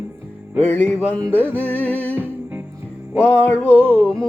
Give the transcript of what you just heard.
வெளிவந்தது. வாழ்வோம்.